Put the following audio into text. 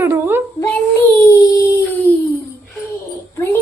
బల్లి.